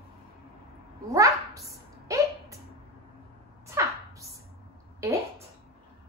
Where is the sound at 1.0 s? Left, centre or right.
Centre.